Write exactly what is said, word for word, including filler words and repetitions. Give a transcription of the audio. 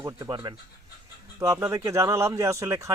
করতে পারবেন। তো আপনাদেরকে জানালাম যে আসলে।